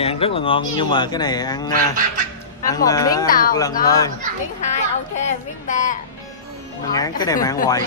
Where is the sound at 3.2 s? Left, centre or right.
Left.